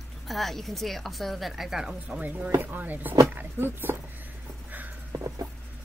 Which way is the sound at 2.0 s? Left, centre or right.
Right.